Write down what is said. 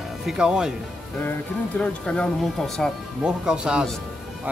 Fica onde? É, aqui no interior de Canhal, no Morro Calçado. Morro Calçado. Isso.